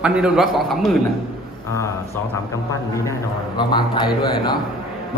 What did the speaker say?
มันนี่เราร้อยสองสามหมื่นอ่ะ สองสามกำปั้นมีแน่นอน เรามาไกลด้วยเนาะ